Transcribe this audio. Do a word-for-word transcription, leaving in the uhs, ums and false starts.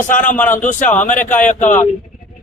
మనం చూసాం అమెరికా యొక్క.